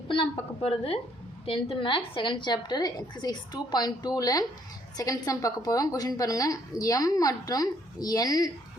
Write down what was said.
இப்போ நான் பார்க்க போகிறது 10th maths second chapter exercise 2.2ல் second sum பார்க்க போகிறோம். கொஷின் பாருங்கள். எம் மற்றும் என்.